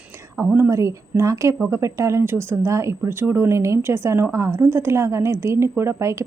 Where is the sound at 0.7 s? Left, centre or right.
Right.